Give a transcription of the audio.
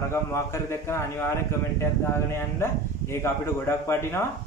නරකක් මොකක් හරි දැක්කම අනිවාර්යෙන් කමෙන්ට් එකක් දාගෙන යන්න. ඒක අපිට ගොඩක් වටිනවා.